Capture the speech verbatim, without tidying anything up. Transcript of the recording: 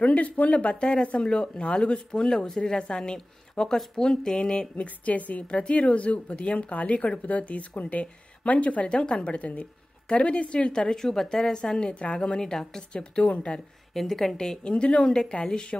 రెండు స్పూన్ల బత్తాయి రసంలో నాలుగు స్పూన్ల ఉసిరి రసాన్ని, ఒక స్పూన్ తేనె మిక్స్ చేసి ప్రతిరోజు ఉదయం ఖాళీ కడుపుతో తీసుకుంటే మంచి ఫలితం కనబడుతుంది. గర్భిణీ స్త్రీలు తరచూ బత్తాయి రసాన్ని త్రాగమని డాక్టర్స్ చెబుతూ ఉంటారు. ఎందుకంటే ఇందులో ఉండే కాల్షియం.